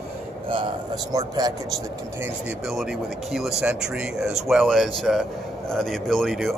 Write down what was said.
A smart package that contains the ability with a keyless entry, as well as the ability to